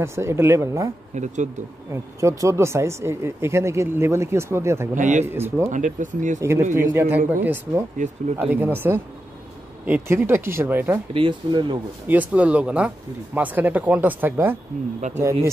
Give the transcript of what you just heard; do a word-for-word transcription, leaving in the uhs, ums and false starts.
এটা লেভেল না? এটা চোদ্দ। চোদ্দ সাইজ। এখানে কি লেভেলে কি এসপ্লো দেওয়া থাকবে না? এসপ্লো hundred percent yes. এখানে প্রিন্ট দেওয়া থাকবে একটা এসপ্লো। ইয়েস। আর এখানে আছে এই থ্রিটা কিসের ভাই এটা? এটা ইয়েস পোলের লোগো। ইয়েস পোলের লোগো না? মাঝখানে একটা কন্ট্রাস্ট থাকবে। হুম, বাচ্চা।